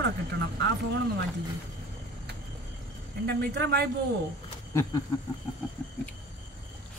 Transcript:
കിട്ടണം. ആ ഫോണൊന്ന് മാറ്റി. എന്റെ മിത്രമായി പോവോ?